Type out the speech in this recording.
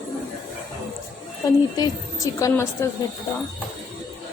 पण इथे चिकन मस्तच भेटतं.